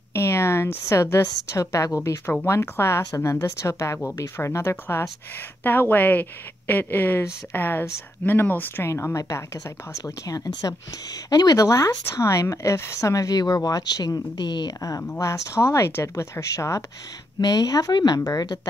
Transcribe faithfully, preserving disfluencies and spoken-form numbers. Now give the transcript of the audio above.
And so this tote bag will be for one class, and then this tote bag will be for another class. That way it is as minimal strain on my back as I possibly can. And so anyway, the last time, if some of you were watching the um, last haul I did with her shop, may have remembered